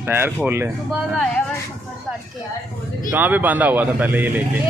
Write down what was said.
पैर खोल ले। सुबह का आया हुआ सफर करके। कहाँ पे बांधा हुआ था पहले ये लेके?